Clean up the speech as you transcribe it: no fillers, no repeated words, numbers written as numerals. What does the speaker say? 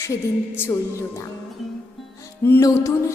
সেদিন চলল না। নতুন।